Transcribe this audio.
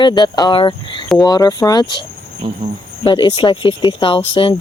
That are waterfront, but it's like 50,000.